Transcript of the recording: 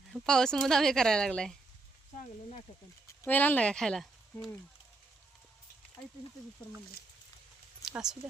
पाऊस मुदाम हे करायला लागलाय. चांगलं नाटक. वेळ आणला का खायला? हम्म. इथं इथं म्हणलं. असू द्या.